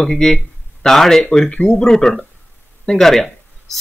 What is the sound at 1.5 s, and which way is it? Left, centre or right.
Speech, left.